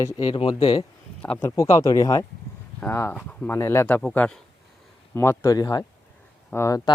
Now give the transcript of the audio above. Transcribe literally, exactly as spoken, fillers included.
এর মধ্যে আপনার পোকাও তৈরি হয়, মানে লেদা পোকার মদ তৈরি হয়।